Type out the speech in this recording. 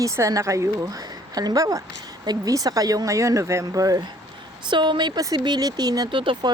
Visa na kayo. Halimbawa, nag-visa kayo ngayon November. So, may possibility na 2 to 4